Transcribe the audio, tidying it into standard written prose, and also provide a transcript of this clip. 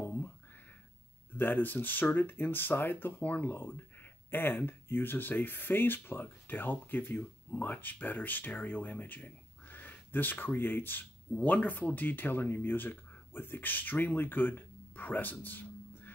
That is inserted inside the horn load and uses a phase plug to help give you much better stereo imaging. This creates wonderful detail in your music with extremely good presence.